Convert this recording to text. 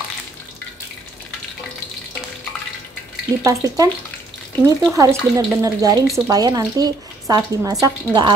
Dipastikan ini tuh harus benar-benar garing supaya nanti saat dimasak nggak